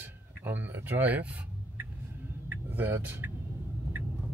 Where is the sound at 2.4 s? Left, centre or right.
Right.